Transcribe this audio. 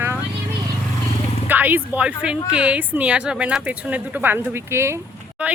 Guys, বয়ফ্রেন্ডকে নেওয়া যাবে না, পেছনে দুটো বান্ধবীকে।